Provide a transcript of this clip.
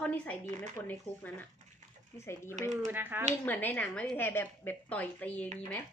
เขานิสัยดีไหมคนในคุกนั้นอะ นิสัยดีไหม คือนะคะ นี่เหมือนในหนังไหมพี่แพรแบบต่อยตีมีไหม?